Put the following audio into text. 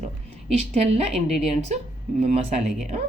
ಇಷ್ಟೆಲ್ಲ ಇಂಗ್ರೀಡಿಯೆಂಟ್ಸು ಮಸಾಲೆಗೆ.